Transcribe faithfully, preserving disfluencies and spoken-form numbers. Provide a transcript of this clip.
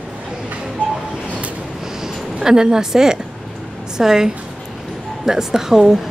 And then that's it. So that's the whole